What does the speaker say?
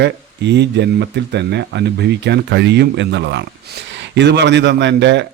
ഈ ജന്മത്തിൽ തന്നെ അനുഭവിക്കാൻ കഴിയും എന്നുള്ളതാണ്. ഇത് പറഞ്ഞു തന്ന എന്റെ